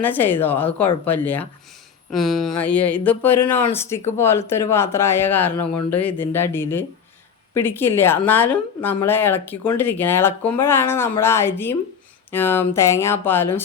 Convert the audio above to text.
ചെയ്തോ, അത് കുഴപ്പമില്ല. ഇതിപ്പോൾ ഒരു നോൺ സ്റ്റിക്ക് പോലത്തെ ഒരു പാത്രമായ കാരണം കൊണ്ട് ഇതിന്റെ അടിയിൽ പിടിക്കില്ല. എന്നാലും നമ്മൾ ഇളക്കിക്കൊണ്ടിരിക്കണം. ഇളക്കുമ്പോഴാണ് നമ്മുടെ അരിയും തേങ്ങാപ്പാലും.